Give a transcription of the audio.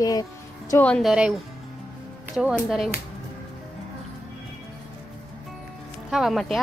જો અંદર આવ્યું, જો અંદર આવ્યું ખાવા માટે.